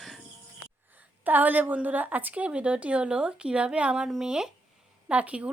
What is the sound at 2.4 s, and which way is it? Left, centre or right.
Speech, centre.